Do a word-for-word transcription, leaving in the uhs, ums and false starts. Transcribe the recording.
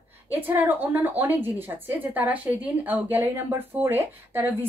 এছাড়া আরো অন্যান্য অনেক জিনিস আছে যে তারা সেই দিন গ্যালারি নাম্বার ফোরে তারা।